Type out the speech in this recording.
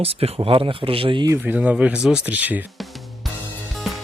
Успіху, гарних врожаїв і до нових зустрічей!